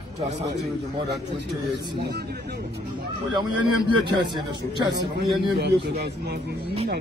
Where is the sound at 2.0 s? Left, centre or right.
Right.